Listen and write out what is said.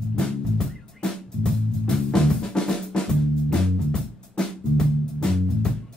(no speech)